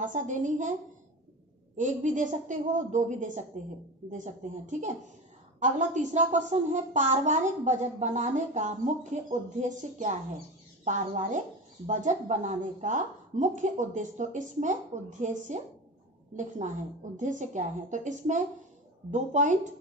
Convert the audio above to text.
परिभाषा देनी है, एक भी दे सकते हो, दो भी दे सकते हैं, ठीक है। अगला तीसरा क्वेश्चन है, पारिवारिक बजट बनाने का मुख्य उद्देश्य क्या है? पारिवारिक बजट बनाने का मुख्य उद्देश्य, तो इसमें उद्देश्य लिखना है, उद्देश्य क्या है। तो इसमें 2 पॉइंट।